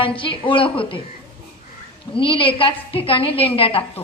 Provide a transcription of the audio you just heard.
ओळख होते. नील एकाच ठिकाणी लेंड्या टाकतो.